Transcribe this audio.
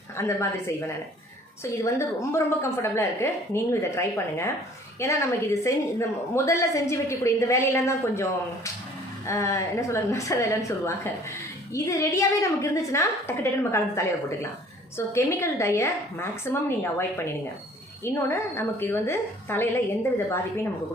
அந்த மாதிரி செய்வேன் நான். ஸோ இது வந்து ரொம்ப ரொம்ப கம்ஃபர்டபுளாக இருக்குது. நீங்களும் இதை ட்ரை பண்ணுங்கள். ஏன்னா நமக்கு இது இந்த முதல்ல செஞ்சு வைக்கக்கூடிய இந்த வேலையெல்லாம் தான் கொஞ்சம் என்ன சொல்லுவாங்க, நச வேலைன்னு சொல்லுவாங்க. இது ரெடியாகவே நமக்கு இருந்துச்சுன்னா டக்கு டக்கு நம்ம கலந்து தலையில் போட்டுக்கலாம். ஸோ கெமிக்கல் டையை மேக்ஸிமம் நீங்கள் அவாய்ட் பண்ணிடுங்க. இன்னொன்று, நமக்கு இது வந்து தலையில் எந்த வித பாதிப்பையும் நமக்கு.